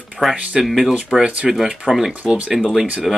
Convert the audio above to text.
Preston, Middlesbrough, two of the most prominent clubs in the links at the